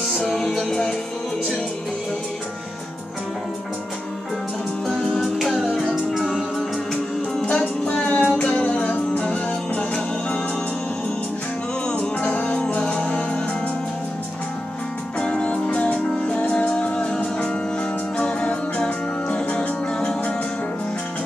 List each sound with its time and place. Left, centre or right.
0.0 s music: centre
4.8 s music: centre
7.2 s music: centre
8.0 s music: left
12.2 s music: left
15.1 s music: centre
20.0 s music: centre